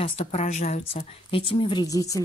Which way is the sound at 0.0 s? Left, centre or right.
Centre.